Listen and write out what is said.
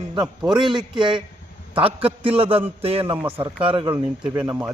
ಪೊರೀಲಿಕ್ಕೆ ತಾಕತ್ತಿಲ್ಲದಂತೆ ನಮ್ಮ ಸರ್ಕಾರಗಳು ನಿಂತಿವೆ. ನಮ್ಮ.